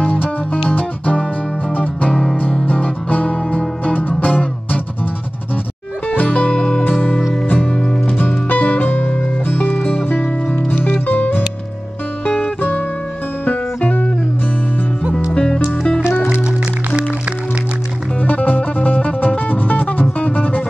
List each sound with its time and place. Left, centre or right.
0.1 s music: left
6.0 s music: left
6.5 s music: left
6.8 s music: left
8.5 s music: left
8.8 s music: left
10.0 s music: left
13.5 s music: left
15.3 s music: left
18.2 s music: left